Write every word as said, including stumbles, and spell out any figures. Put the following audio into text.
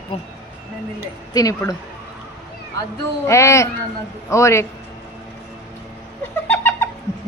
తిని ఇప్పుడు. అద్దు. ఏ. ఓరే.